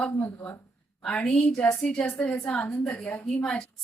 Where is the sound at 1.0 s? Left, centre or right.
Centre.